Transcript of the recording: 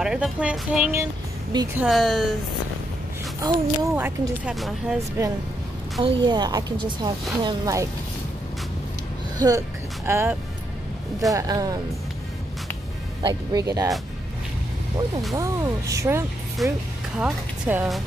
Water the plants hanging because, oh no, I can just have my husband, oh yeah, I can just have him like hook up the, like rig it up. What are those? Shrimp fruit cocktail.